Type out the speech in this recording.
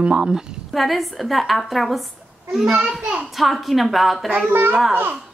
Mom. That is the app that I was, you know, talking about that I love.